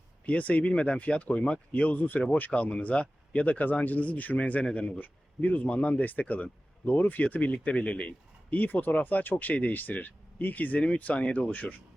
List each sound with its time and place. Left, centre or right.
0.3 s speech: left
2.0 s speech: left
2.3 s speech: left
4.6 s speech: centre
4.9 s speech: left
11.5 s speech: left